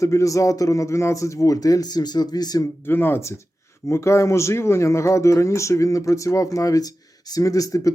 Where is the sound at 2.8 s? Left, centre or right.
Left.